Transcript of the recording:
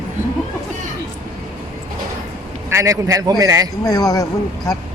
ไอ้ในคุณแผนผมไปไหน ไม่ว่ามันคัด